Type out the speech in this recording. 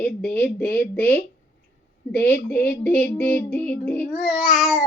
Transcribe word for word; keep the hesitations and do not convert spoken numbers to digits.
दे दे दे दे दे दे दे दे दे.